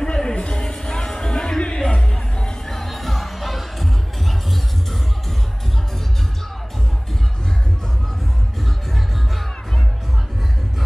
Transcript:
Ready? Let me hear you.